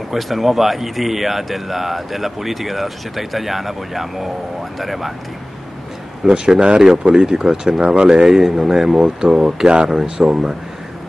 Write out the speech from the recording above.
Con questa nuova idea della politica della società italiana vogliamo andare avanti. Lo scenario politico, accennava lei, non è molto chiaro, insomma.